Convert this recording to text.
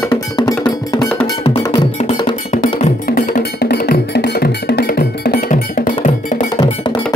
(no speech)